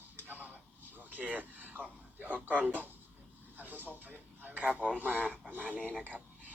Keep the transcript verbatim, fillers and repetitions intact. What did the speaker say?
โอเค เดี๋ยวเอากล้อง ครับผมมาประมาณนี้นะครับ